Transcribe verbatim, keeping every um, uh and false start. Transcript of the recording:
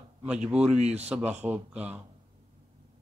مجبور وي سبا خوب کا.